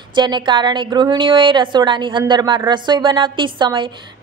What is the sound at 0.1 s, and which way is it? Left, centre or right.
A woman's voice, centre.